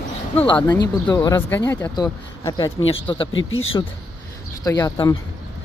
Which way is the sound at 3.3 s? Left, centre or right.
Left.